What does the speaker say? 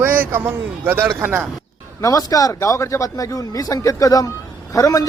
आहे का मग गदाडखाना? नमस्कार, गावाकडच्या बातम्या घेऊन मी संकेत कदम. खरं म्हणजे.